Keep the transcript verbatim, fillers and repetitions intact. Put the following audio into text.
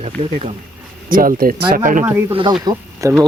आपल्याला काय काम? चालतंय, सकाळी. मागे तुला धावतो. तर.